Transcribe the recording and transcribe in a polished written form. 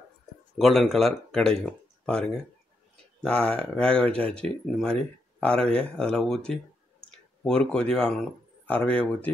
Golden colour கிடைக்கும். பாருங்கள், நான் வேக வச்சாச்சு. இந்த மாதிரி அரவையை அதில் ஊற்றி ஒரு கொதி வாங்கணும். அரவையை ஊற்றி.